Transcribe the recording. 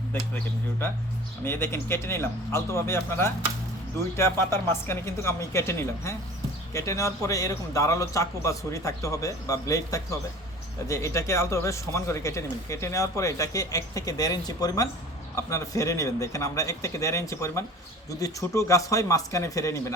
দেখতে থাকেন ভিডিওটা। আমি এই দেখেন কেটে নিলাম আলতোভাবে, আপনারা দুইটা পাতার মাঝখানে কিন্তু আমি কেটে নিলাম। হ্যাঁ, কেটে নেওয়ার পরে এরকম দাঁড়ালো চাকু বা ছুরি থাকতে হবে বা ব্লেড থাকতে হবে, যে এটাকে আলতোভাবে সমান করে কেটে নেবেন। কেটে নেওয়ার পরে এটাকে 1 থেকে 1.5 ইঞ্চি পরিমাণ আপনারা ফেরে নেবেন। দেখেন আমরা 1 থেকে 1.5 ইঞ্চি পরিমাণ, যদি ছোটো গাছ হয় মাঝখানে ফেরে নেবেন।